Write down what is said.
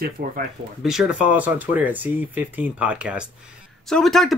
454. Be sure to follow us on Twitter @c15podcast. So we talked